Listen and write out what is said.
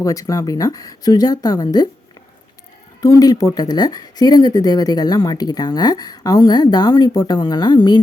வச்சுக்கலாம் அப்படின்னா, சுஜாதா வந்து தூண்டில் போட்டதில் ஸ்ரீரங்கத்து தேவதைகள்லாம் மாட்டிக்கிட்டாங்க. அவங்க தாவணி போட்டவங்கெல்லாம் மீன்.